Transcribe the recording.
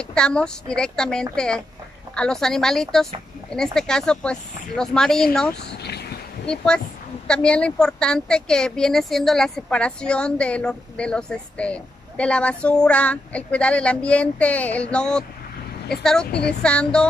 Afectamos directamente a los animalitos, en este caso pues los marinos, y pues también lo importante que viene siendo la separación de la basura, el cuidar el ambiente, el no estar utilizando.